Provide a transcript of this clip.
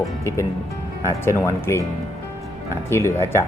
ผมที่เป็น ชนวนกริ่ง ที่เหลือจาก